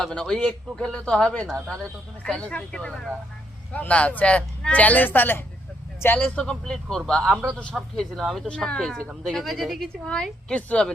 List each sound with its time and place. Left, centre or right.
0.0 s speech: centre
6.4 s speech: centre
7.9 s a woman's voice: centre
8.4 s a woman's voice: centre